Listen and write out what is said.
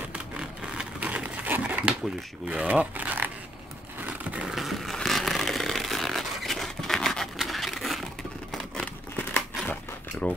묶어주시고요. 자, 이렇게.